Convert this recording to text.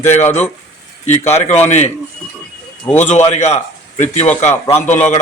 అంతేకాదు, ఈ కార్యక్రమాన్ని రోజువారీగా ప్రతి ఒక్క ప్రాంతంలో కూడా.